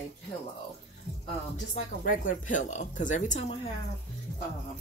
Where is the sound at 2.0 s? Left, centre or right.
Left.